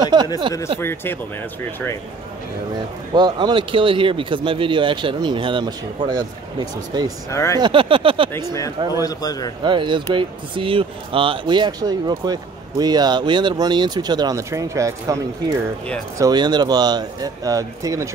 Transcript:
Like, then it's for your table, man. It's for your terrain. Yeah, man. Well, I'm gonna kill it here because my video, actually, I don't even have that much to record. I got to make some space. All right. Thanks, man. Always All right, man. A pleasure. All right, it was great to see you. We actually, real quick, we ended up running into each other on the train tracks coming here. Yeah. So we ended up taking the train.